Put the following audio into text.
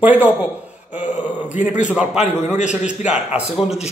Poi dopo viene preso dal panico che non riesce a respirare, al secondo gli